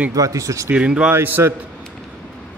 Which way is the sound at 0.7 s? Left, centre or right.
Centre.